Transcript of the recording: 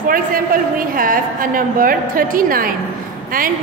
For example, we have a number 39 and